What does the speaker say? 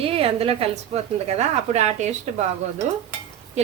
అందులో కలిసిపోతుంది కదా, అప్పుడు ఆ టేస్ట్ బాగోదు.